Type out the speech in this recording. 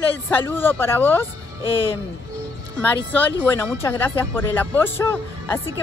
El saludo para vos, Marisol, y bueno, muchas gracias por el apoyo. Así que